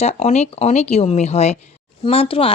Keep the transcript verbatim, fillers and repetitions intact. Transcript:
অনেক অনেক ইয়ম্মি হয়। মাত্র।